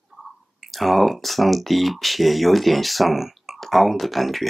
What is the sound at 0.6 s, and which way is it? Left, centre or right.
Speech, centre.